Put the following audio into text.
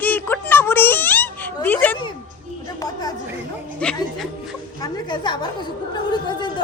কি কুটনা বুড়ি দিছেন। ওটা কথা আছে। আমি কাছে আবার কইছি কুটনা বুড়ি কইছে।